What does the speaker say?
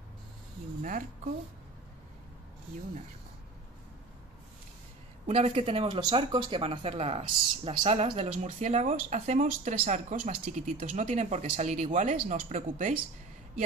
Y un arco y un arco. Una vez que tenemos los arcos que van a hacer las alas de los murciélagos, hacemos tres arcos más chiquititos. No tienen por qué salir iguales, no os preocupéis. Y